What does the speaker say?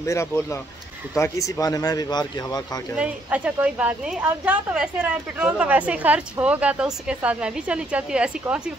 मेरा बोलना तो ताकि इसी बहाने मैं भी बाहर की हवा खा के। नहीं अच्छा कोई बात नहीं, अब जाओ तो वैसे रहे, पेट्रोल तो वैसे ही खर्च होगा, तो उसके साथ मैं भी चली चलती हूँ। ऐसी कौन सी।